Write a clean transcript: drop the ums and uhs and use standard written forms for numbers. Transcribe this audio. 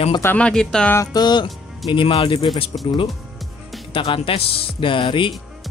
Yang pertama kita ke minimal DB Facebook dulu. Kita akan tes dari